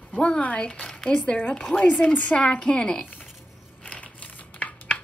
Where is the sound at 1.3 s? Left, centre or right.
Left.